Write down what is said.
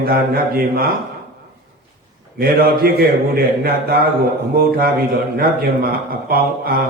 သာနတ်ပြည်မှာ မယ်တော်ဖြစ်ခဲ့ဖူးတဲ့နတ်သားကို အမှူးထားပြီးတော့ နတ်ဗြဟ္မာအပေါင်းအား